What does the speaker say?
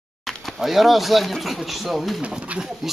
А я раз задницу почесал, видно? И